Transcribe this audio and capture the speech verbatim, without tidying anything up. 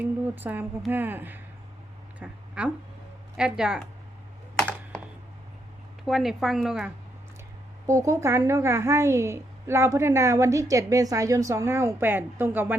วิ่งรูดสามกับห้า ค่ะ เอา แอดจะ ทวนให้ฟังเนาะค่ะ ปู่คุขันเนาะค่ะ ให้เราพัฒนาวันที่ เจ็ด เมษายน สองห้าหกแปด ตรงกับวัน